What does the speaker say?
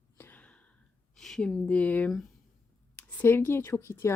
Şimdi sevgiye çok ihtiyaç.